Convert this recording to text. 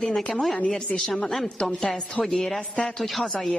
Én nekem olyan érzésem van, nem tudom, te ezt hogy érezted, hogy hazaértem.